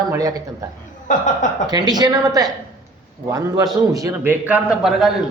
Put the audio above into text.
ಮಳೆ ಆಕೈತಂತ ಕಂಡೀಷನ್. ಮತ್ತೆ ಒಂದು ವರ್ಷ ಹುಷಿನ ಬೇಕಂತ ಬರಗಾಲ.